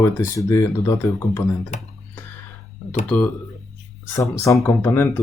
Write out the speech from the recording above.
Сюди, додати в компоненти. Тобто сам компонент.